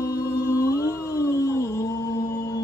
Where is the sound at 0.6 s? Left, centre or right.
Left.